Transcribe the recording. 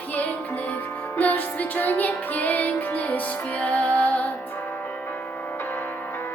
Pięknych, nasz zwyczajnie piękny świat.